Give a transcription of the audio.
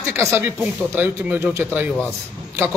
Kasavi punkto traju tume, o Del te trajuvas. Kako.